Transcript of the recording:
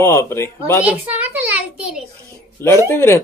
बाप रे, और एक साथ लड़ते रहते हैं। लड़ते भी रहते।